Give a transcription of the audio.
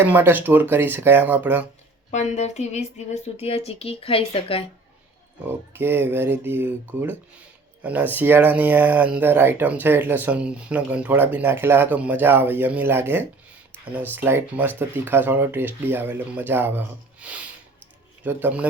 માટે સ્ટોર કરી શકાય આમ આપણે? 15થી 20 દિવસ સુધી આ ચીકી ખાઈ શકાય. Okay, very good. અને શિયાળાની આ અંદર આઈટમ છે એટલે સૂંઠના ગંઠોડા બી નાખેલા તો મજા આવે, યમી લાગે અને સ્લાઇટ મસ્ત તીખાસવાળો ટેસ્ટ બી આવે એટલે મજા આવે. જો તમને.